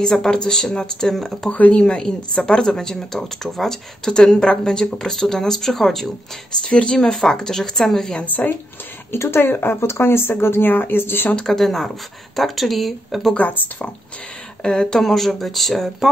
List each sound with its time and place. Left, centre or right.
0.0 s a woman's voice: centre
1.5 s a woman's voice: left; by 6.0 s centre
6.6 s a woman's voice: left
8.3 s speech: left
9.1 s speech: left
10.7 s speech: left
11.4 s a woman's voice: centre
13.4 s speech: left
14.6 s speech: centre
15.0 s speech: centre